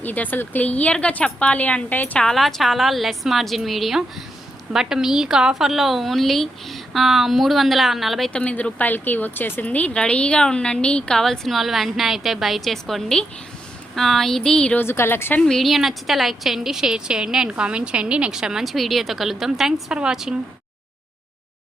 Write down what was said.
ఇది అసలు క్లియర్గా చెప్పాలి అంటే చాలా చాలా less margin video. But మీకు ఆఫర్లో ఓన్లీ 349 రూపాయలకి వచ్చేసింది. రెడీగా ఉండండి, కావాల్సిన వాళ్ళు వెంటనే అయితే బై చేసుకోండి. ఇది ఈరోజు కలెక్షన్. వీడియో నచ్చితే లైక్ చేయండి, షేర్ చేయండి అండ్ కామెంట్ చేయండి. నెక్స్ట్ మంచి వీడియోతో కలుద్దాం. Thanks for watching.